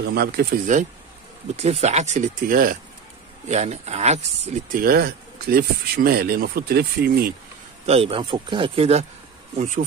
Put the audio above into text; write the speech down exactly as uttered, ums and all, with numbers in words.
يا جماعة بتلف إزاي؟ بتلف عكس الاتجاه، يعني عكس الاتجاه، تلف شمال، المفروض تلف يمين. طيب هنفكها كده ونشوف.